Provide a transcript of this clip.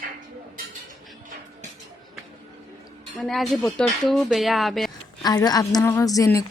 মানে আজি বতৰটো বেয়া বেয়া। আৰু আপোনালোকক যেনেকুৱা।